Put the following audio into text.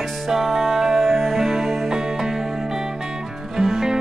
Side.